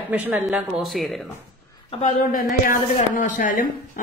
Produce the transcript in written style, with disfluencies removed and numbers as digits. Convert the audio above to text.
Admission എല്ലാം close ചെയ്തിരുന്നു. അപ്പോൾ അതുകൊണ്ട് തന്നെ യാതൊരു കാരണവശാലും.